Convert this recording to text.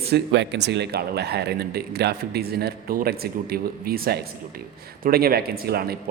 വേക്കൻസികളിലേക്ക് ആളുകളെ ഹയർ ചെയ്യുന്നുണ്ട്. Graphic designer, tour executive, visa executive തുടങ്ങിയ വേക്കൻസികളാണ് ഇപ്പോൾ.